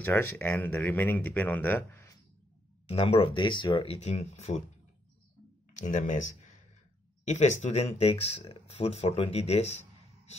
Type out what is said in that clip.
Charge and the remaining depend on the number of days you are eating food in the mess. If a student takes food for 20 days,